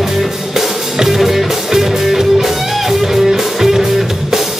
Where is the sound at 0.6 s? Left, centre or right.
Centre.